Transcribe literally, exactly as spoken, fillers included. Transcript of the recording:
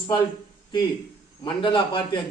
Municipality మండల party.